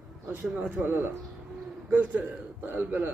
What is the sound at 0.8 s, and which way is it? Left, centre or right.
A man's voice, right.